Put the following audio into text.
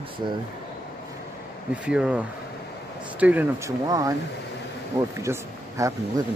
So if you're a student of Chowan, or if you just happen to live in